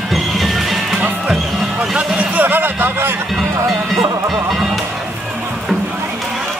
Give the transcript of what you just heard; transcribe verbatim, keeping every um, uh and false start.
まっすぐやったよな。これ確率なかったら危ない。